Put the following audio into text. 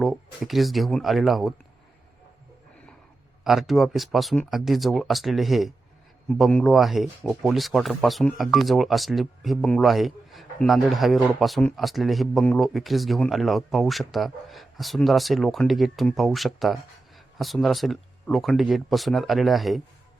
विक्रीस घेऊन आलेलो आहोत. RTO ऑफिसपासून अगदी जवळ असलेले हे बंगलो आहे व पोलीस क्वार्टरपासून अगदी जवळ असलेले हे बंगलो आहे. नांदेड हायवे रोडपासून असलेले हे बंगलो विक्रीस घेऊन आलेलो आहोत. पाहू शकता, हा सुंदर असे लोखंडी गेट तुम्ही पाहू शकता. हा सुंदर असे लोखंडी गेट बसवण्यात आलेले आहे.